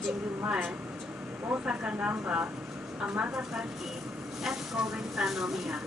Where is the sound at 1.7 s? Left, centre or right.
Centre.